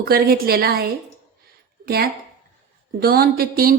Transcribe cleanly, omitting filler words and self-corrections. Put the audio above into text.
Cooker घेतलेला आहे, त्यात 2 ते 3.